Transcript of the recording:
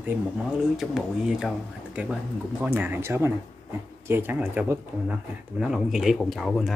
Thêm một mớ lưới chống bụi cho kế bên cũng có nhà hàng xóm này nè, che chắn lại cho bớt mình đó. Mình nói là cũng dãy phòng trọ của người ta.